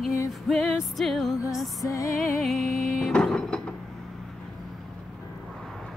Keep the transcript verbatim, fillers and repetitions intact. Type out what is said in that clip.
If we're still the same.